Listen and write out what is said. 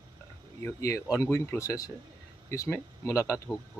ये ongoing process है, इसमें मुलाकात हो।